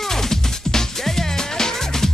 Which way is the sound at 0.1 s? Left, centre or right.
Centre.